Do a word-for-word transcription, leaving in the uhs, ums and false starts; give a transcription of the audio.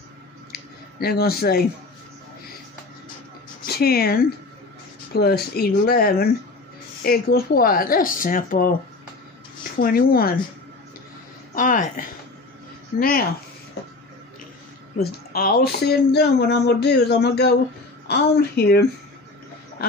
They're gonna say ten plus eleven equals what? That's simple. twenty-one. All right. Now, with all said and done, what I'm gonna do is I'm gonna go on here.